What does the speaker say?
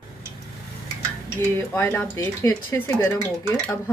ये ऑयल आप देख रहे हैं अच्छे से गर्म हो गया। अब।